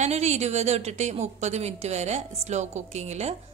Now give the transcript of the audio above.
ഞാനൊരു 20 തൊട്ടിട്ട് 30 മിനിറ്റ് വരെ സ്ലോ കുക്കിങ്ങിൽ.